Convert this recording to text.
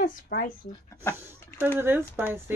Spicy. Because it is spicy.